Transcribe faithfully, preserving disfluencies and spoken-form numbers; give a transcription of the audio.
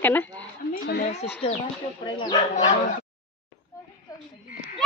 ᱠᱟᱱᱟ।